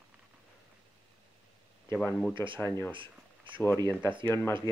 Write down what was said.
Llevan muchos años. Su orientación más bien.